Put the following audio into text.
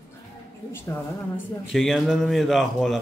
Shu ishtahalari hammasi yaxshi. Kelganda nima edi ahvoli?